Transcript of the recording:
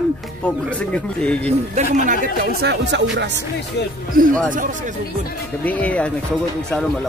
Focus sa sige. Dan kung managat ka unsa oras? Unsa oras ka sugod? Gabi eh, nagsugod og salom.